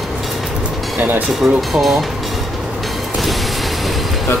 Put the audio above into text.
And I Superior Call.